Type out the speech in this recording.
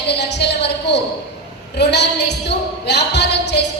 5 లక్షల వరకు రుణాన్ని ఇస్తూ వ్యాపారం.